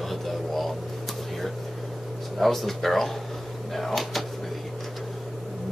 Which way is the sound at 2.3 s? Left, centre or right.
Centre.